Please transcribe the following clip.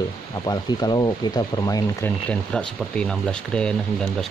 Apalagi kalau kita bermain grand-grand berat seperti 16 grand, 19.